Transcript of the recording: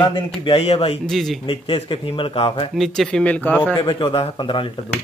दिन की ब्याई है भाई। जी जी। नीचे इसके फीमेल काफ है। नीचे फीमेल काफ है। मौके पे 14 है 15 लीटर दूध।